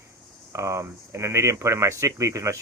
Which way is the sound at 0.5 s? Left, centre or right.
Right.